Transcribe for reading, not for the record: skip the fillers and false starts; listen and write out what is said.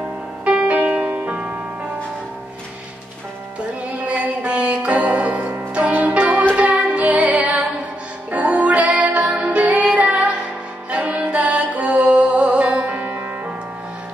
Mendiko tontor gainean gure bandera han dago.